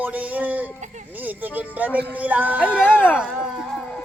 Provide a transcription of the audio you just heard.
கோடியில் நீந்துகின்ற வெண்ணிலா.